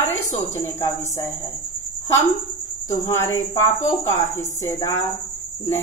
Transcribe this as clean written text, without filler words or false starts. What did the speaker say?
सोचने का विषय है। हम तुम्हारे पापों का हिस्सेदार नहीं।